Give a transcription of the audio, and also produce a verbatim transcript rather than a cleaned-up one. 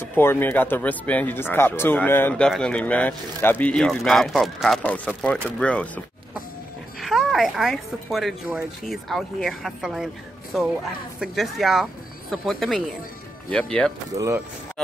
Support me. I got the wristband. He just copped two, man. Definitely, man. That be easy, man. Yo, Cop up, cop up. Support the bro. Hi, I supported George. He's out here hustling. So I suggest y'all support the man. Yep, yep. Good luck.